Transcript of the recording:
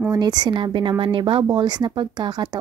Ngunit sinabi naman ni Bubbles na pagkakataon.